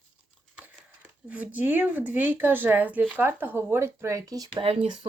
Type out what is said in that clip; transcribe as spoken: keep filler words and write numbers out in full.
В дів двійка жезлів. Карта говорить про якісь певні